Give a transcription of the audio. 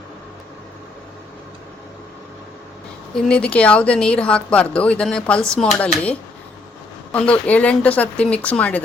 ಇನ್ನು ಇದಕ್ಕೆ ಯಾವುದೇ ನೀರು ಹಾಕಬಾರ್ದು. ಇದನ್ನೇ ಪಲ್ಸ್ ಮೋಡಲ್ಲಿ ಒಂದು 7-8 ಸರ್ತಿ ಮಿಕ್ಸ್ ಮಾಡಿದರೆ.